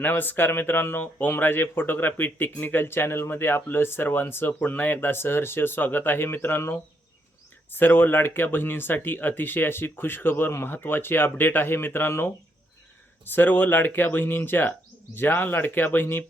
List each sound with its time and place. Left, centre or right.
0.0 s speech: left
7.7 s speech: left
13.3 s speech: left